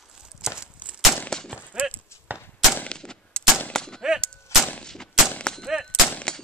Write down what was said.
Hit. Hit. Hit.